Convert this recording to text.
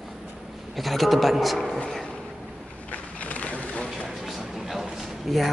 Here, can I get the buttons? Yeah.